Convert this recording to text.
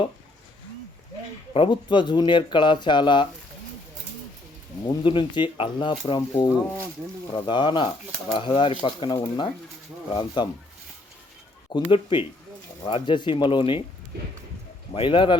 ప్రభుత్వ జూనియర్ కళాశాల ముందు నుంచి అల్లాపురం పోవు ప్రధాన రహదారి పక్కన ఉన్న ప్రాంతం. కుందుర్పి రాజ్యసీమలోని మైలార.